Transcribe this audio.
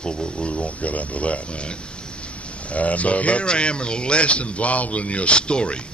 But we won't get into that. Right. And so here I am less involved in your story.